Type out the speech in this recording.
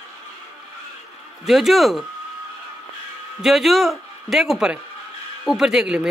जोजू जोजू देख ऊपर, ऊपर देख ले।